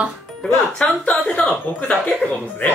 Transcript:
ってことはちゃんと当てたのは僕だけってことですね。